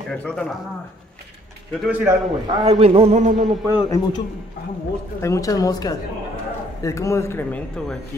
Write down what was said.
En el sótano. Yo te voy a decir algo, güey. Ay, güey, no, no, no, no, no puedo. Hay muchos moscas. Hay muchas moscas. Es como excremento, güey, aquí.